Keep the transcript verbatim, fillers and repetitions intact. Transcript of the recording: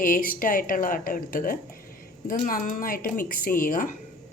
പേസ്റ്റായിട്ടുള്ള ആട്ടോ എടുത്തത്. ഇത് നന്നായിട്ട് മിക്സ് ചെയ്യുക.